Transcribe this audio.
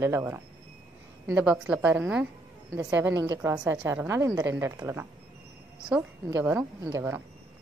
வரும். இந்த பாக்ஸில் பாருங்கள், இந்த 7 இங்கே கிராஸ் ஆச்சுறதுனால இந்த ரெண்டு இடத்துல தான். ஸோ இங்கே வரும், இங்கே வரும்.